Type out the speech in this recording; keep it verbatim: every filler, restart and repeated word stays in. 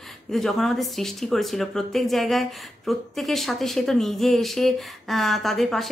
কিন্তু যখন আমাদের সৃষ্টি করেছিল, প্রত্যেক জায়গায় প্রত্যেকের সাথে সে তো নিজে এসে তাদের পাশে।